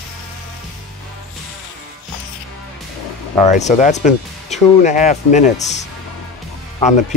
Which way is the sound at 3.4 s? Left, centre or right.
Centre.